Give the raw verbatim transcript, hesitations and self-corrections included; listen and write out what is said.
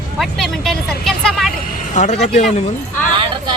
ಒಟ್ಟು ಪೇಮೆಂಟ್ ಇಲ್ಲ ಸರ್, ಕೆಲಸ ಮಾಡ್ರಿ. ಆರ್ಡರ್ ಕಾಪಿ ಅದ ನಿಮ್ಮದು?